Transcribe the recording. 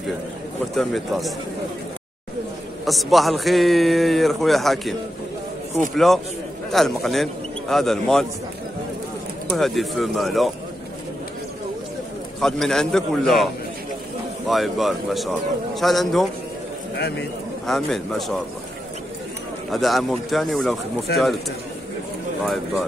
مهتم يتصل. صباح الخير خويا حكيم. couple تاع المقنين، هذا ال mâle وهذه ال femelle. خادمين عندك ولا؟ الله يبارك ما شاء الله. شحال عندهم؟ عامين. عامين ما شاء الله. هذا عامهم الثاني ولا مخدموا في الثالث؟ الله يبارك.